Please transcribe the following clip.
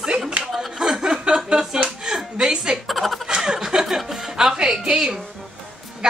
Basic. Basic. Okay, game.